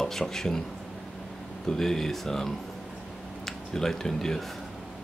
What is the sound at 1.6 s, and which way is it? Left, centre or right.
Speech, centre.